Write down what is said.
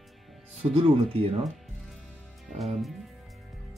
සුදු ලුණු තියෙනවා.